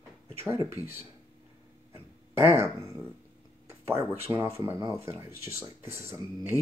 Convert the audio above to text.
I tried a piece, and bam, the fireworks went off in my mouth, and I was just like, this is amazing.